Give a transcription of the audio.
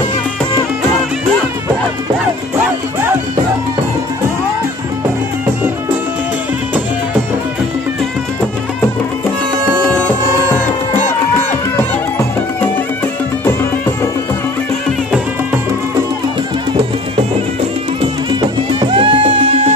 (no speech)